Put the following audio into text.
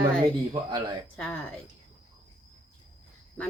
มันไม่ดีเพราะอะไร ใช่ มัน